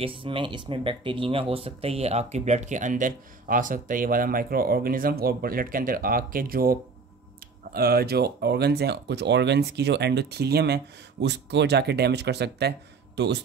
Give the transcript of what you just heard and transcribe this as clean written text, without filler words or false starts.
Cases में इसमें bacteria हो सकता है, ये आपके ब्लड के अंदर आ सकता है ये वाला माइक्रो ऑर्गेनिज्म, और ब्लड के अंदर आके जो ऑर्गन्स हैं, कुछ ऑर्गन्स की जो एंडोथीलियम है उसको जाके डैमेज कर सकता है। तो उस